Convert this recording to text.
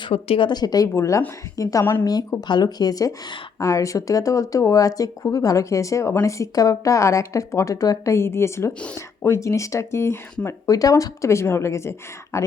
সত্যি কথা সেটাই বললাম। কিন্তু আমার মেয়ে খুব ভালো খেয়েছে। আর সত্যি কথা বলতে ও আজকে খুবই ভালো খেয়েছে। মানে শিক কাবাবটা আর একটা পটেটো একটা দিয়েছিলো, ওই জিনিসটা কি ওইটা আমার সবচেয়ে বেশি ভালো লেগেছে। আর।